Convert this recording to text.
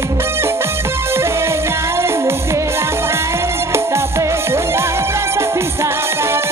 ពេលញ៉ាំលូគេឡើងផ្អែមដល់ពេលខ្លួនឯងប្រសាភាសា។